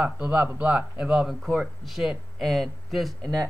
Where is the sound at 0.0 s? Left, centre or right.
Right.